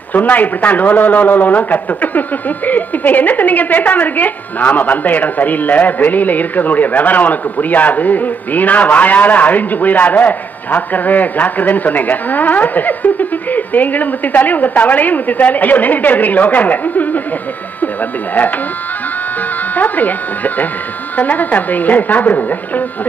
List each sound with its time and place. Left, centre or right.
0.1 s a man's voice: left
19.7 s a man's voice: left